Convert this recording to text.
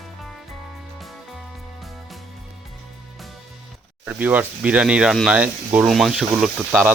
Viewers, biryani রান্নায় গরুর মাংসগুলো একটু তাড়া।